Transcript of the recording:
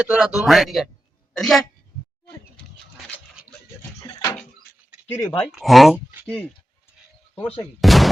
তোরা দোনো এদিকে আয়, এদিকে আয়। কি রে ভাই? কি সমস্যা কি?